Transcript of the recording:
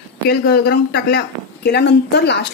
तेल गरम केल्यानंतर लास्ट.